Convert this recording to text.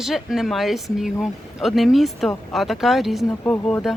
Вже немає снігу. Одне місто, а така різна погода.